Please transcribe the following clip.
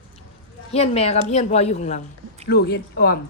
เฮียนแม่กับเฮียนพ่ออยู่ข้างหลัง ลูกเฮ็ดอ้อม